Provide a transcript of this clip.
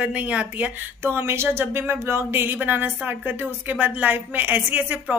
नहीं आती है। तो हमेशा जब भी मैं ब्लॉग डेली बनाना स्टार्ट करती हूँ उसके बाद लाइफ में ऐसी ऐसे।